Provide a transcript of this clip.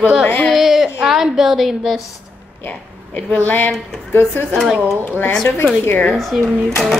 But I'm building this. Yeah, it will land, go through the hole, land over here. Easy when you build.